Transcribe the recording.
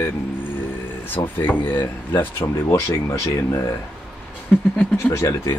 Something left from the washing machine speciality.